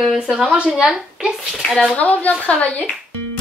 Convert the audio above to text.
C'est vraiment génial. Yes, elle a vraiment bien travaillé.